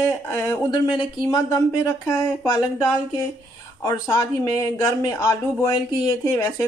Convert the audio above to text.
उधर मैंने कीमा दम पे रखा है पालक डाल के, और साथ ही मैं घर में आलू बॉयल किए थे। वैसे।